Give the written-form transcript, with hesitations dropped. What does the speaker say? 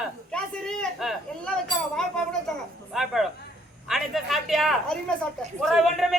கேசரி எல்லாம் வச்சாங்க. வாழைப்பழம் கூட வச்சாங்க. வாழைப்பழம் அனைத்தும் சாப்பிட்டியா? அருமையா சாப்பிட்டேன். குறை ஒன்றுமே.